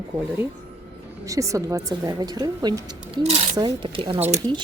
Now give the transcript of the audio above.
Кольорі 629 гривень. І цей такий аналогічний.